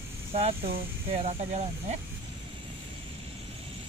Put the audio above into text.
Satu. Oke, Raka jalan, ya.